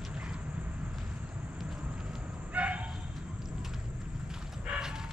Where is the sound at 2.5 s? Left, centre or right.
Right.